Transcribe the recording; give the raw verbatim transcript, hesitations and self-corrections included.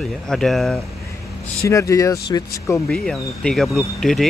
Ya, ada Sinar Jaya Switch Kombi yang tiga puluh D D.